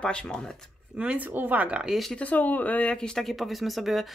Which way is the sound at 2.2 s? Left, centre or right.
Left.